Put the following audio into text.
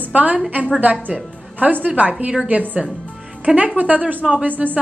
Fun and productive, hosted by Peter Gibson. Connect with other small business